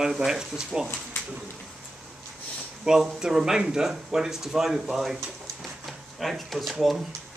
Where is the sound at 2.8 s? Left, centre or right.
Centre.